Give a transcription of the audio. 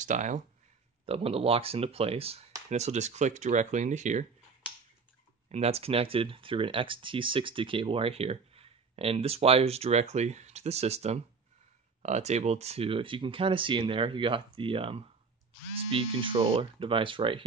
Style, the one that locks into place, and this will just click directly into here, and that's connected through an XT60 cable right here, and this wires directly to the system. It's able to, if you can kind of see in there, you got the speed controller device right